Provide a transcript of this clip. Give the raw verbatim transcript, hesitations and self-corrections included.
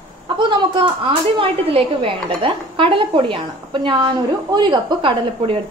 അപ്പോൾ നമുക്ക് ആദ്യമായിട്ട് ഇതിലേക്ക് വേണ്ടത് കടലപ്പൊടിയാണ്. അപ്പൊ ഞാനൊരു ഒരു കപ്പ് കടലപ്പൊടി.